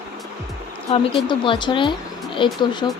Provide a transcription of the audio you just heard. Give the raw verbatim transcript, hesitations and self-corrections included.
আমি কিন্তু বছরে এই তোষক।